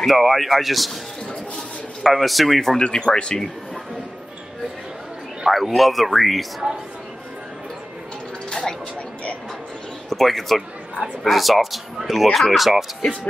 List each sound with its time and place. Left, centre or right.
0.0 s speech: centre
2.0 s speech: centre
2.8 s speech: left
5.4 s a sound: centre
5.8 s speech: centre
6.6 s a woman's voice: right
8.5 s a sound: centre
10.0 s speech: centre
12.3 s speech: centre